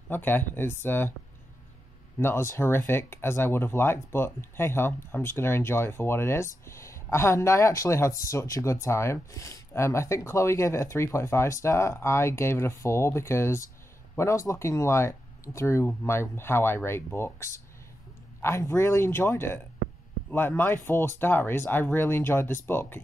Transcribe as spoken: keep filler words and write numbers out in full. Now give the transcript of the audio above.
Okay, it's uh, not as horrific as I would have liked, but hey ho, I'm just gonna enjoy it for what it is. And I actually had such a good time. Um, I think Chloe gave it a three point five star. I gave it a four because when I was looking like through my how I rate books, I really enjoyed it. Like, my four star is, I really enjoyed this book.